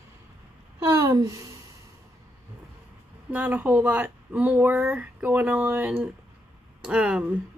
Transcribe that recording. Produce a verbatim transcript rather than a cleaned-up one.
Um, not a whole lot more going on. Um,